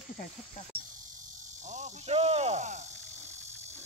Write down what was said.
잘 쳤다. Good shot!